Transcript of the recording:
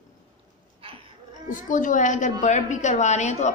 उसको जो है अगर बर्प भी करवा रहे हैं तो।